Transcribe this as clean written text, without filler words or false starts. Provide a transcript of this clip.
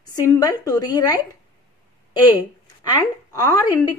Symbol to rewrite A, and R indicates.